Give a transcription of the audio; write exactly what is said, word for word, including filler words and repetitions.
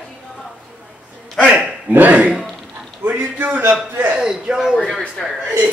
Hey! Nine. What are you doing up there? Hey, Joe. We're gonna restart, right?